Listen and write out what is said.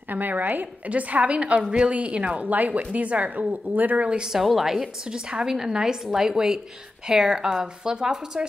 Am I right? Just having a really, you know, lightweight, these are literally so light. So just having a nice lightweight pair of flip-flops, which are